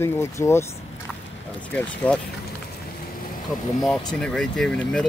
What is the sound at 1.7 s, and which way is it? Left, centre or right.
Speech, centre.